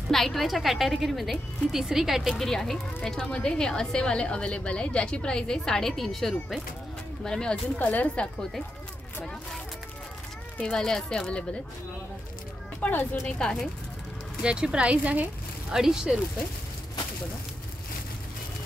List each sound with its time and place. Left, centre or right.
0.1 s a woman's voice: centre
2.3 s speech: centre
7.2 s speech: centre
7.8 s a woman's voice: left
9.2 s speech: centre
10.6 s speech: centre
12.8 s a woman's voice: left
13.4 s speech: centre
14.4 s a woman's voice: centre
15.7 s speech: centre